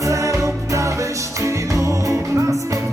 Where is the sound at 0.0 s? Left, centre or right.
Right.